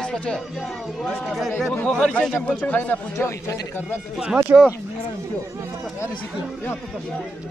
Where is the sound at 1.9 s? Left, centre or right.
Centre.